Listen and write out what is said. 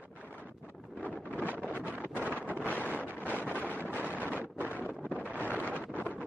(no speech)